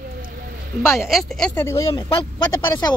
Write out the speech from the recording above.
Vaya, este digo yo, ¿cuál te parece a vos?